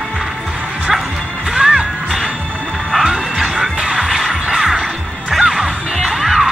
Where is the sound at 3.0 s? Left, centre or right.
Centre.